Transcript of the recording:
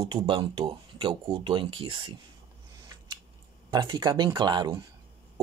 Culto Banto, que é o culto a Nkisi. Para ficar bem claro,